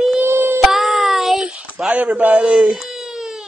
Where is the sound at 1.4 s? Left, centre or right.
Right.